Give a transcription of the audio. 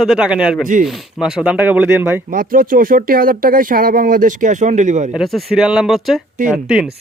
টাকা নিয়ে আসবেন। জি। মাশাআল্লাহ, দামটাকে বলে দিন ভাই। মাত্র 64,000 টাকায় সারা বাংলাদেশ cash on delivery. এটা হচ্ছে সিরিয়াল নাম্বার হচ্ছে 3। 3।